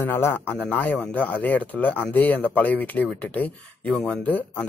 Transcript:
அதனால அந்த நாயை வந்து அதே இடத்துல அந்த பழைய வீட்லயே விட்டுட்டு இவங்க வந்து அந்த